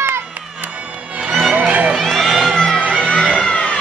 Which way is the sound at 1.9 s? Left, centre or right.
Centre.